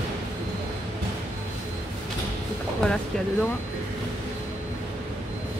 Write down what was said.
Donc, voilà ce qu'il y a dedans.